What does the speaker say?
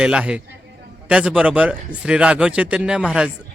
आहे. त्याचबरोबर श्री राघव चैतन्य महाराज.